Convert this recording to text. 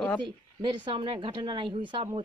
मेरे सामने घटना नहीं हुई साहब।